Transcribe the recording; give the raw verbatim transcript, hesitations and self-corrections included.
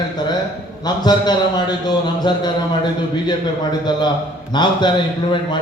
ಹೇಳ್ತಾರೆ, ನಮ್ಮ ಸರ್ಕಾರ ಮಾಡಿದ್ದು, ನಮ್ಮ ಸರ್ಕಾರ ಮಾಡಿದ್ದು, ಬಿಜೆಪಿ ಮಾಡಿದ್ದಲ್ಲ, ನಾವು ತಾನೇ ಇಂಪ್ಲಿಮೆಂಟ್ ಮಾಡಿ.